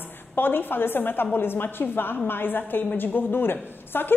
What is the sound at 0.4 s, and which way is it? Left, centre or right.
A woman's voice, left.